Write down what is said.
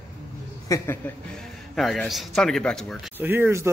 All right, guys, time to get back to work. So here's the